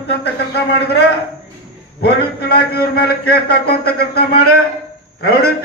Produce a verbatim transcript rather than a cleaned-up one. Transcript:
ಅಂತ ಕೆಲಸ ಮಾಡಿದ್ರು. ಪೊಲೀಸ್ ಇಲಾಖೆಯವ್ರ ಮೇಲೆ ಕೇಸ್ ಹಾಕುವಂತ ಕೆಲಸ ಮಾಡಿ ರೌಡಿ.